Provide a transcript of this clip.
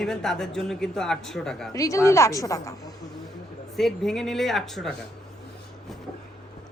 নেবেন তাদের জন্য কিন্তু 800 টাকা। রিটেল নিলে 800 টাকা। সেট ভেঙে নিলেই 800 টাকা।